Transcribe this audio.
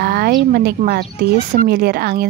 Menikmati semilir angin.